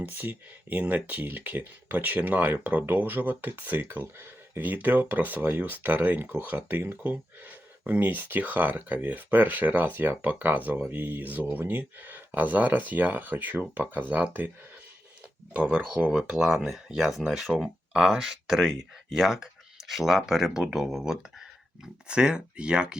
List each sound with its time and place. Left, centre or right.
0.0 s speech: right
3.8 s speech: right
4.6 s speech: right
15.5 s speech: right
16.3 s speech: centre